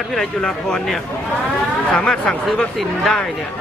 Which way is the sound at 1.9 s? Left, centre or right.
Centre.